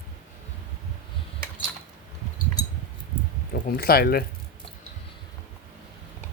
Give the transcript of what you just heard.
เดี๋ยวผมใส่เลย